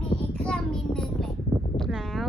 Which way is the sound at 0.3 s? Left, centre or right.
Centre.